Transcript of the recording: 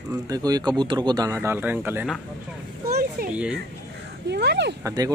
देखो ये कबूतरों को दाना डाल रहे हैं अंकल, है ना? कौन से? यही ये वाले? हाँ देखो।